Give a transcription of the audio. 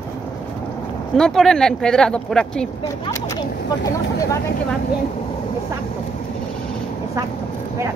No por el empedrado, por aquí. ¿Verdad? Porque no se le va a ver que va bien. Exacto. Exacto. Espérate.